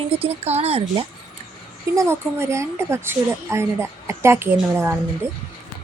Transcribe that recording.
കാണാറില്ല. പിന്നെ നോക്കുമ്പോൾ രണ്ട് പക്ഷികൾ അതിനോട് അറ്റാക്ക് ചെയ്യുന്ന പോലെ കാണുന്നുണ്ട്.